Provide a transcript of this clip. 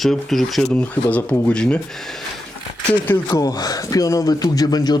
Którzy przyjadą chyba za pół godziny. Czy tylko pionowy tu, gdzie będzie.